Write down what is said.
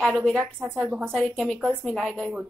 Aloe vera के साथ साथ बहुत सारे केमिकल्स मिलाए गए होते।